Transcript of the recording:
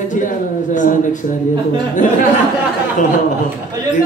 Sa next dito.